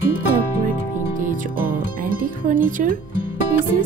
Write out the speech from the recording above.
Incorporate vintage or antique furniture pieces.